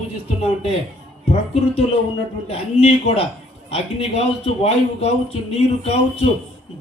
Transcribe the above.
పూజిస్తున్నామంటే ప్రకృతిలో ఉన్నటువంటి అన్నీ కూడా, అగ్ని కావచ్చు, వాయువు కావచ్చు, నీరు కావచ్చు,